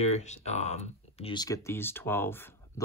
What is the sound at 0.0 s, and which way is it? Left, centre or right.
Speech, left.